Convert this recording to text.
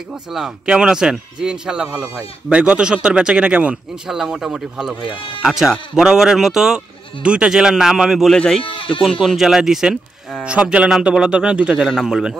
ওয়ালাইকুম আসসালাম। কেমন আছেন? জি ইনশাআল্লাহ ভালো ভাই। ভাই গত সপ্তাহের বেচা কিনা কেমন? ইনশাআল্লাহ মোটামুটি ভালো ভাইয়া। আচ্ছা, বরাবরের মতো দুইটা জেলার নাম আমি বলে যাই যে কোন কোন জেলায় দিছেন। সব জেলার নাম তো বলার দরকার নেই, দুইটা জেলার নাম বলবেন।